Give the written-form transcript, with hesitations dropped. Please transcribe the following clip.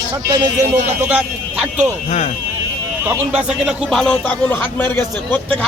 টাইমে যে নৌকা টোকা থাকতো, হ্যাঁ, তখন বেচা কিনা খুব ভালো হতো। এখন হাট মেরে গেছে প্রত্যেক।